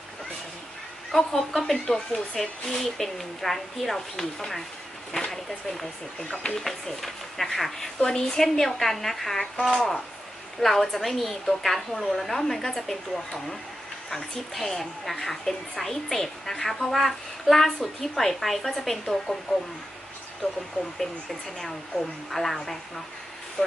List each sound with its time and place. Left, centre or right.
1.1 s a woman's voice: centre
1.8 s a woman's voice: centre
6.1 s speech: centre
6.7 s a woman's voice: centre
7.9 s a woman's voice: centre
20.4 s speech: left
21.0 s a woman's voice: centre
23.6 s speech: left